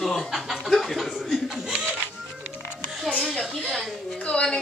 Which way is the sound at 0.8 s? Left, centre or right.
Centre.